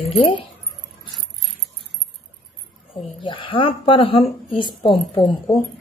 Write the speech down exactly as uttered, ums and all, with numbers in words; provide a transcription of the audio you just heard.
और यहाँ पर हम इस पॉम पॉम को।